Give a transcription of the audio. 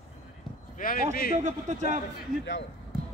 Още дълга по тъча.